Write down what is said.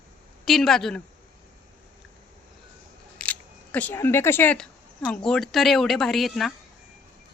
तीन बाजूनं. कसे आंबे कसे आहेत, गोड तर एवढे भारी आहेत ना.